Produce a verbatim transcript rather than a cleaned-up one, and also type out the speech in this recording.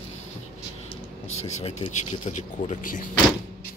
Não sei se vai ter etiqueta de cor aqui.